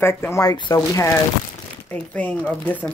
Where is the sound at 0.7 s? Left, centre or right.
Left.